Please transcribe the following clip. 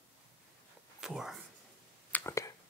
Four. Okay.